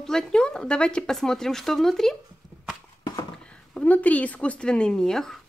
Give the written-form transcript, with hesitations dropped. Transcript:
Уплотнен. Давайте посмотрим, что внутри. Внутри искусственный мех.